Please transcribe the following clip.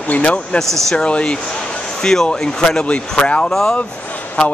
We don't necessarily feel incredibly proud of.